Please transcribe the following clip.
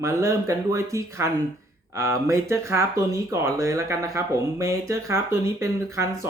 มาเริ่มกันด้วยที่คัน Major Craft ตัวนี้ก่อนเลยแล้วกันนะครับผม Major Craft ตัวนี้เป็นคัน